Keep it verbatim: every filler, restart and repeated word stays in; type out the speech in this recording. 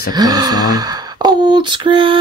Old Scratch.